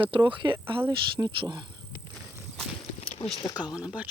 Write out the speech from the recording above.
Трохи, але ж нічого. Ось така вона, бачите.